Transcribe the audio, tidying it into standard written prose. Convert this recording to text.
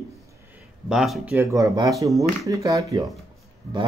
Basta o que agora? Basta eu multiplicar aqui, ó.